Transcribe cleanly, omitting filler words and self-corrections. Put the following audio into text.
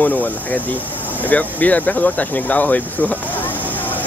ولا الحاجات دي، بياخد وقت عشان يقلعوها ويلبسوها.